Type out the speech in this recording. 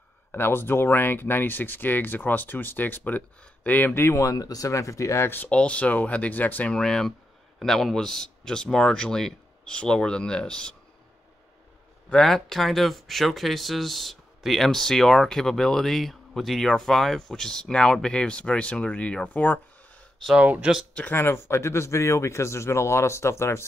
And that was dual rank, 96 gigs across two sticks. But the AMD one, the 7950X, also had the exact same RAM, and that one was just marginally slower than this. That kind of showcases the MCR capability with DDR5, which is now it behaves very similar to DDR4. So just to kind of, I did this video because there's been a lot of stuff that I've